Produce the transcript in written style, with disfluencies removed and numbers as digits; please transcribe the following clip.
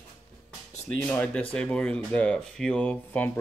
Just let you know, I disabled the fuel pump.